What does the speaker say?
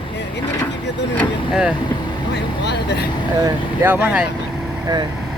เห็นอยู่ในคลิปอยู่ตัวหนึ่งอยู่ เออ เอาให้ผมขอเลย เออ เดี๋ยวเอามาให้ เออ